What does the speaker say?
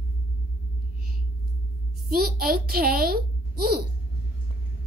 C-A-K-E.